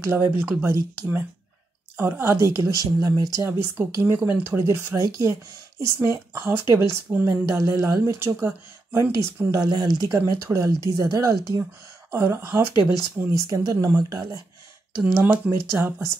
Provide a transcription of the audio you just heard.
निकला हुआ है बिल्कुल बारीक कीमा और आधे किलो शिमला मिर्च है। अब इसको कीमे को मैंने थोड़ी देर फ्राई किया है। इसमें half table spoon मैंने डाला है लाल मिर्चों का, 1 टीस्पून डाला है हल्दी का, मैं थोड़ा हल्दी ज़्यादा डालती हूँ, और half table spoon इसके अंदर नमक डाला है। तो नमक मिर्च आप।